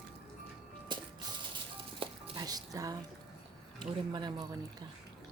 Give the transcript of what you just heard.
맛있다. 오랜만에 먹으니까.